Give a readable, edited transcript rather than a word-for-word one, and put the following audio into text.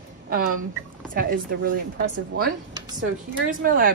That is the really impressive one. So here's my lab.